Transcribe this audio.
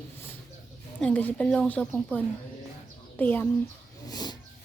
นั่นก็สิเป็นโลงศพของเพิ่น เตรียม